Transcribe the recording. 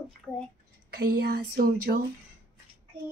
ခယာဆိုကြော။